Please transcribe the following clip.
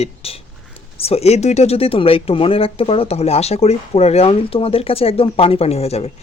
So এই দুইটা যদি তোমরা একটু মনে রাখতে পারো তাহলে আশা করি পুরো রেওয়ামিল তোমাদের কাছে একদম পানি পানি হয়ে যাবে।